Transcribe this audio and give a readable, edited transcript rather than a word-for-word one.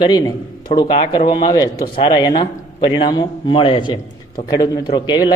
કરીને થોડુંક આ કરવામાં આવે તો સારા એના પરિણામો મળે છે. તો ખેડૂત મિત્રો, કેવી